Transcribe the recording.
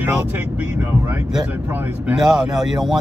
You don't take Beano, right? Because that probably is bad. No, you don't want.